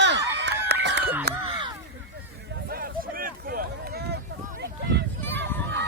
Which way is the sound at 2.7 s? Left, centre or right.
Right.